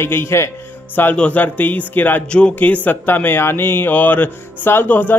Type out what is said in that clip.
गई है। साल 2023 के राज्यों के सत्ता में आने और साल 2000।